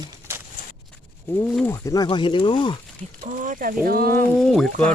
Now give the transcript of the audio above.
โอ้ เห็ดน้อยพอเห็ดเองเนาะ เห็ดกอจ้ะพี่น้อง โอ้ เห็ดกอ